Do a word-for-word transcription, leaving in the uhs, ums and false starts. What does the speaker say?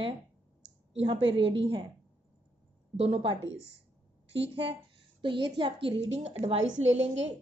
यहाँ पे रेडी हैं दोनों पार्टीज, ठीक है। तो ये थी आपकी रीडिंग, एडवाइस ले लेंगे।